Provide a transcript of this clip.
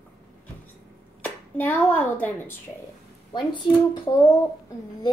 Now I will demonstrate. Once you pull